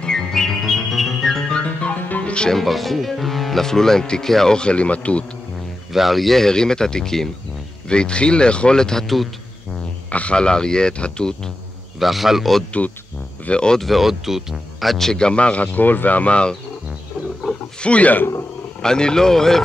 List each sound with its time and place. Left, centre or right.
0.0 s music: centre
1.4 s music: centre
1.7 s music: left
2.5 s speech: centre; by 5.2 s left
5.9 s speech: centre
9.0 s a man's voice: centre
10.0 s speech: left
12.0 s a man's voice: centre
13.5 s speech: centre
13.7 s speech: centre; by 16.5 s left
17.7 s speech: left
18.8 s speech: centre